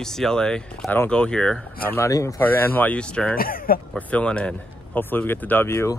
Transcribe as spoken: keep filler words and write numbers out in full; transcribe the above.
U C L A. I don't go here. I'm not even part of N Y U Stern. We're filling in. Hopefully we get the W.